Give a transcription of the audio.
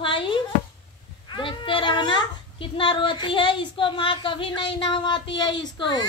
भाई देखते रहना कितना रोती है। इसको माँ कभी नहीं नहवाती है इसको।